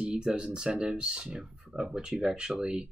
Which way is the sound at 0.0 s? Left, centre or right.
Centre.